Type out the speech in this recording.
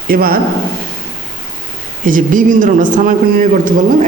এবার এই যে বি বিন্দুর আমরা স্থানাঙ্ক নির্ণয় করতে পারলাম।